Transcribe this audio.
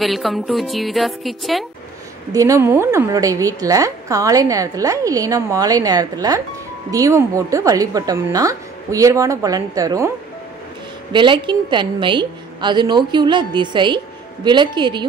Welcome to Jeevitha's kitchen. தினமும் நம்மளுடைய வீட்டில் காலை நேரத்தில் இல்லைன்னா மாலை நேரத்தில் தீபம் போட்டு வழிபட்டோம்னா உயர்வான பலன் தரும். விளக்கின் தன்மை, அது நோக்கியுள்ள திசை, விளக்கு எரியும்.